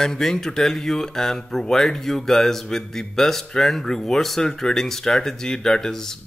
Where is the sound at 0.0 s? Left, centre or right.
Centre.